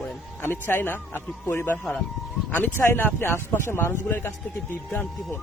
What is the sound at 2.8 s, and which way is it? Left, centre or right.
Speech, left.